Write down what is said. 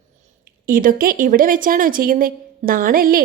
ഇതൊക്കെ ഇവിടെ വെച്ചാണോ ചെയ്യുന്നേ? നാണല്ലേ?